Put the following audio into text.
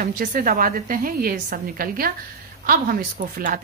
चमचे से दबा देते हैं, ये सब निकल गया। अब हम इसको फैलाते।